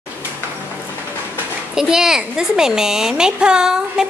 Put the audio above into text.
甜甜，这是妹妹，Maple。